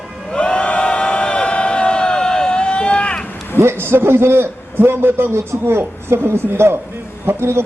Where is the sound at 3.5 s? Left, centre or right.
Right.